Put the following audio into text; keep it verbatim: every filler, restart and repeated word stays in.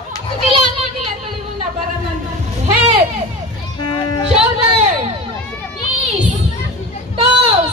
Sige lang, sige lang, tuloy mo na para man. Head, shoulder, knees, toes.